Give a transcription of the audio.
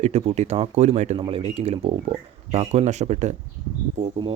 ഇട്ട് പൂട്ടി താക്കോലുമായിട്ട് നമ്മൾ എവിടേക്കെങ്കിലും പോകുമ്പോൾ താക്കോൽ നഷ്ടപ്പെട്ട് പോകുമോ?